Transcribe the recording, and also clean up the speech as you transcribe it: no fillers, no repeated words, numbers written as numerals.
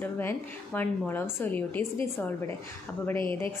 When 1 mole of solute is dissolved. അപ്പോൾ ഇവിടെ ഏത്